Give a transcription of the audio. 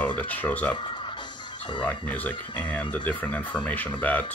That shows up. So rock music and the different information about.